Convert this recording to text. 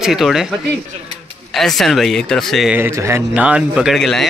तोड़े। एहसन भाई एक तरफ से जो है नान पकड़ के लाए।